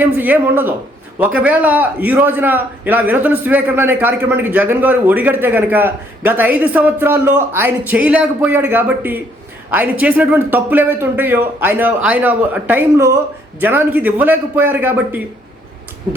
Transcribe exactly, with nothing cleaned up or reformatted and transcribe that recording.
ఏం ఉండదు. ఒకవేళ ఈ రోజున ఇలా వినతుల స్వీకరణ అనే కార్యక్రమానికి జగన్ గారు ఒడిగడితే కనుక గత ఐదు సంవత్సరాల్లో ఆయన చేయలేకపోయాడు కాబట్టి, ఆయన చేసినటువంటి తప్పులు ఏవైతే ఉంటాయో ఆయన ఆయన టైంలో జనానికి ఇది ఇవ్వలేకపోయారు కాబట్టి.